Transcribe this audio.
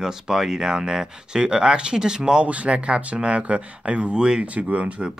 Got Spidey down there. So actually, this Marvel Select Captain America, I'm really too grown to.